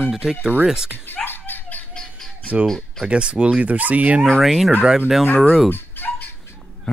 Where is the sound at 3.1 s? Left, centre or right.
Centre.